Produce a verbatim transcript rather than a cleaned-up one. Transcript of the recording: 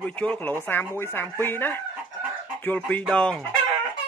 វាជុលគីឡូសាមសិបមួយ សាមសិបពីរណា ជុលពីរដង។